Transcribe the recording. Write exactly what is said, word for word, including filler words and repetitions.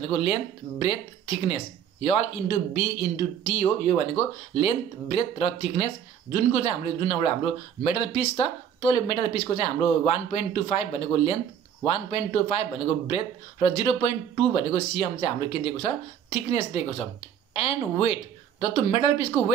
भनेको length, breadth, thickness, L into B into T हो। यो भनेको लेन्थ, ब्रेथ र thickness, जुनको चाहिँ हामीले जुन एउटा हाम्रो मेटल पिस छ, त्यो मेटल पिसको चाहिँ हाम्रो one point two five भनेको length, one point two five भनेको ब्रेथ र zero point two भनेको सिएम चाहिँ हाम्रो के दिएको छ, थिकनेस दिएको छ। एन्ड वेट, र त्यो मेटल पिसको।